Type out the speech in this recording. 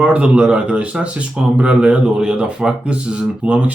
Forwarder'ları arkadaşlar, Cisco Umbrella'ya doğru ya da farklı sizin kullanmak